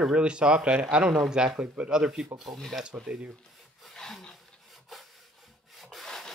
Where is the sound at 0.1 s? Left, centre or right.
Right.